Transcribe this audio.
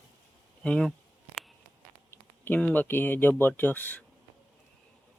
અહીંયા કેમ બાકી હે જબરજસ્ત.